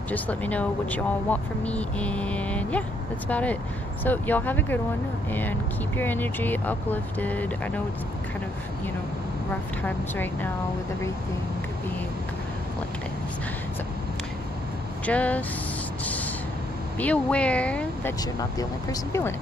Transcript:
Just let me know what y'all want from me, and yeah, that's about it. So y'all have a good one, and keep your energy uplifted. I know it's kind of, you know, rough times right now with everything being like it is. So just be aware that you're not the only person feeling it.